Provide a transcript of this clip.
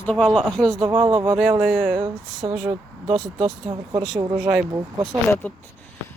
Гроздувала, варили, це вже досить хороший урожай був. Квасоля тут.